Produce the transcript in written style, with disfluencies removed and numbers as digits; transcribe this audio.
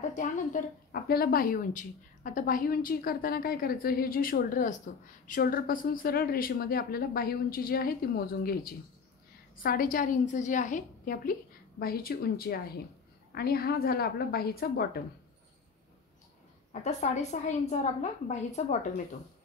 आता त्यानंतर आपल्याला बाही उंची. आता बाही उंची करताना काय करायचं, हे जे शोल्डर असतो शोल्डरपासून सरळ रेषेमध्ये आपल्याला बाही उंची जी आहे ती मोजून घ्यायची. 4.5 इंच जी आहे ती आपली बाहीची उंची आहे आणि हा झाला आपला बाहीचा बॉटम. आता 6.5 इंचावर आपला बाहीचा बॉटम येतो.